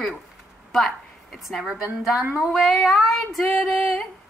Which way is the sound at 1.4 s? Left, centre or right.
Centre.